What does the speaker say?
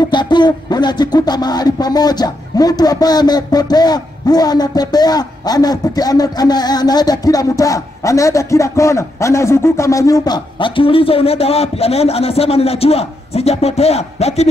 Tu unajikuta mahali pamoja. Mtu ambaye amepotea huwa anatembea, anaenda kila mtaa, anaenda kila kona, anazunguka manyumba. Akiulizwa unaenda wapi, anasema ninajua sijapotea, lakini.